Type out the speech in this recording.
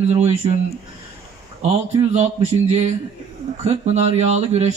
Ruhu için 660. Kırkpınar Yağlı Güreş.